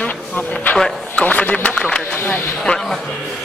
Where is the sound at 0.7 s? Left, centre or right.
Centre.